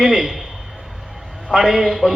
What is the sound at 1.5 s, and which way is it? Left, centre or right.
Speech, centre.